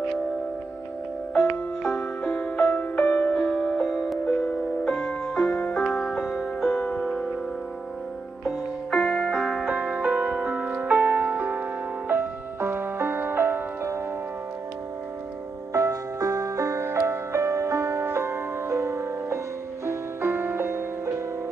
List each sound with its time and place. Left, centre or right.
1.3 s music: centre
3.3 s music: centre
6.2 s music: centre
8.5 s music: centre; by 13.9 s right
15.7 s music: right